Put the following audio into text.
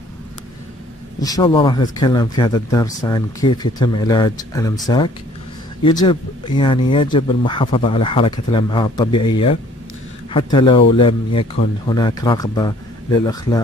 إن شاء الله راح نتكلم في هذا الدرس عن كيف يتم علاج الإمساك. يجب المحافظة على حركة الأمعاء الطبيعية حتى لو لم يكن هناك رغبة للإخلاء.